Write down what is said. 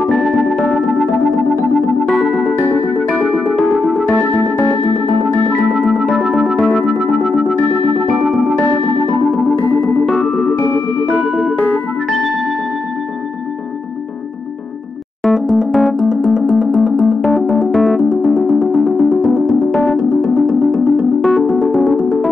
(no speech)